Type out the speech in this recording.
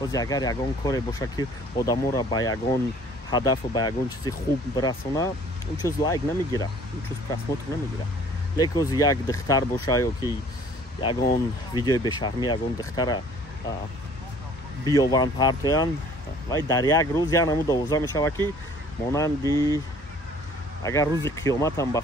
Ҳозир агар ягон коре боша, ки одаморо ба ягон ҳадафу ба ягон чизи хуб бирасона, ӯ чиз лайк намегира, ӯ чиз просмотр намегира. Лекин ҳозир як духтар боша ё ки ягон видеои бешармӣ ягон духтара биёванд, партоянд, вай дар як рӯз як намуд овоза мешавад, ки монанди агар рӯзи қиёматам ба.